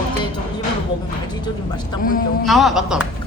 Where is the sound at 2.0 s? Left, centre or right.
Left.